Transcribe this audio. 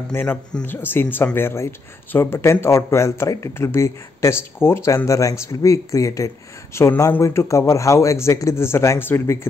seen somewhere, right? So 10th or 12th, right? It will be test scores and the ranks will be created. So now I'm going to cover how exactly these ranks will be